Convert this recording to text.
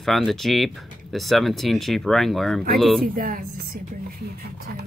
Found the Jeep, the 17 Jeep Wrangler in blue. I can see that as a Supra in the future too.